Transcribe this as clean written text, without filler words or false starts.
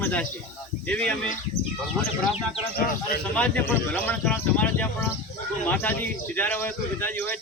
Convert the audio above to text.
જશે એવી અમે પ્રભુને પ્રાર્થના કરે છો અને સમાજને પણ ભલામણ કરો. તમારે ત્યાં પણ કોઈ માતાજી સિધારા હોય, કોઈ પિતાજી હોય.